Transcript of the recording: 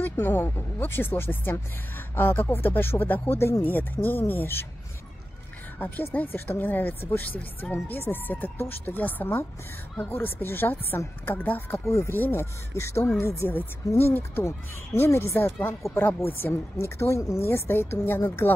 Но в общей сложности какого-то большого дохода нет, не имеешь. А вообще, знаете, что мне нравится больше всего в сетевом бизнесе? Это то, что я сама могу распоряжаться, когда, в какое время и что мне делать. Мне никто не нарезает планку по работе, никто не стоит у меня над головой.